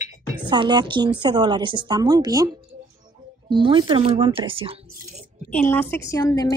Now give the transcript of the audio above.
Sale a 15 dólares. Está muy bien. Muy, pero muy buen precio. En la sección de